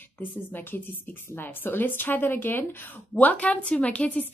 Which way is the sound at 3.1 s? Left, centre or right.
Left.